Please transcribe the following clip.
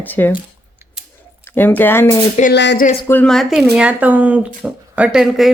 છે. કેમ કે આને પેલા જે સ્કૂલમાં હતી ને ત્યાં તો હું અટેન્ડ કરી.